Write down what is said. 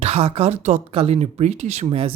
ঢাকার তৎকালীন ব্রিটিশ।